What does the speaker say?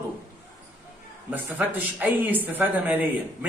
ما استفدتش اي استفاده ماليه.